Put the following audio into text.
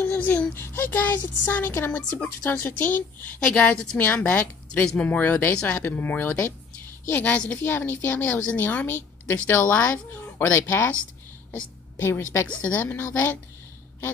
Hey guys, it's Sonic and I'm with Super Times 15. Hey guys, it's me, I'm back. Today's Memorial Day, so happy Memorial Day. Yeah guys, and if you have any family that was in the army, they're still alive, or they passed, just pay respects to them and all that.